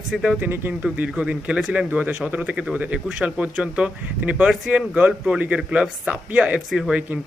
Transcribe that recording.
এফসিতেও তিনি কিন্তু দীর্ঘদিন খেলেছিলেন 2017 থেকে 2021 সাল পর্যন্ত। তিনি Persian Gulf pro লিগের ক্লাব সাপিয়া এফসির হয়ে কিন্তু।